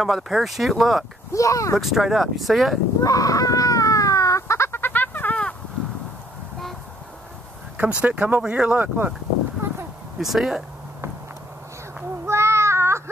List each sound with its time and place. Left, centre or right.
0.0 s speech: centre
1.3 s speech: left
1.8 s speech: centre
3.0 s a sound: left; by 5.6 s centre
7.7 s speech: centre
10.1 s speech: centre
12.3 s child singing: right